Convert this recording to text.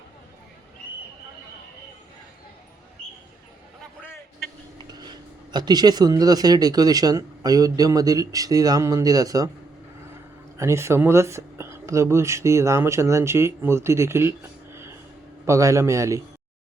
अतिशय सुंदर असं हे डेकोरेशन अयोध्येमधील श्रीराम मंदिराचं आणि समोरच प्रभू श्री रामचंद्रांची मूर्ती देखील बघायला मिळाली.